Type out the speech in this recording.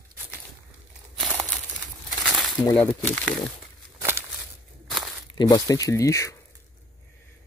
Dá uma olhada aqui no porão. Tem bastante lixo.